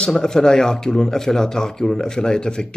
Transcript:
Sana efela ya'kilun, efela ta'kilun, efela yetefekkerun.